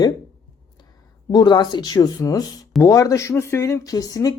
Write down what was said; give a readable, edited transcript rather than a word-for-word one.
Buradan seçiyorsunuz. Bu arada şunu söyleyeyim, kesinlikle.